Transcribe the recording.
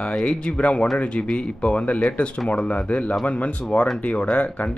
8 GB RAM 100 GB இப்போ வந்த latest model தான் அது. 11 மந்த்ஸ் வாரண்டியோட.